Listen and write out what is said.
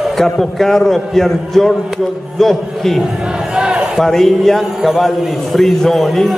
Capocarro Pier Giorgio Zocchi, Pariglia, cavalli Frisoni.